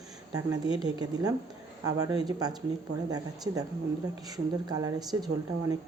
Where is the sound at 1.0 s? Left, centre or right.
Centre.